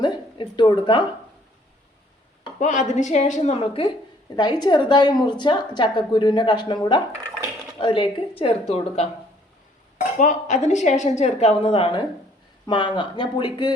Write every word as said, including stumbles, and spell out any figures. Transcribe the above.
ഇട്ട് കൊടുക്കാം. അപ്പോൾ അതിന് ശേഷം നമുക്ക് ഇതായി ചെറുതായി മുറിച്ച ചക്കക്കുരുവിന്റെ കഷ്ണം കൂടെ അതിലേക്ക് ചേർത്ത് കൊടുക്കാം. അപ്പോൾ അതിന് ശേഷം ചേർക്കാവുന്നതാണ് മാങ്ങ. ഞാൻ പുളിക്ക്.